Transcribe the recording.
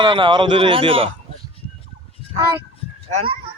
না না, আরো দূরে দিল।